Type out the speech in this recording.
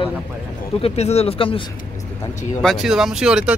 ¿Tú qué piensas de los cambios? Están chidos. Van chido, vamos chido. Ahorita.